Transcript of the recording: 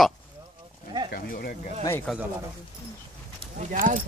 Jó reggelt. Melyik az a Lara? Vigyázz!